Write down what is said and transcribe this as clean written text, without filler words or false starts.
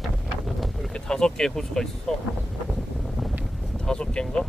이렇게 5개의 호수가 있어서 5개인가?